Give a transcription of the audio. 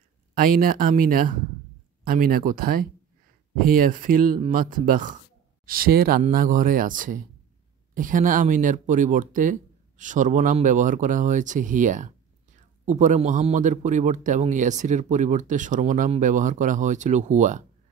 আইনা আমিনা, আমিনা কোথায়? হিয়া ফিল মাতবাখ, সে রান্নাঘরে আছে। এখানে আমিনার পরিবর্তে সর্বনাম ব্যবহার করা হয়েছে হিয়া। উপরে মোহাম্মদের পরিবর্তে এবং ইয়াসিরের পরিবর্তে সর্বনাম ব্যবহার করা হয়েছিল হুয়া।